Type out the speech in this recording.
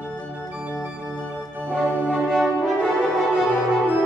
(no speech)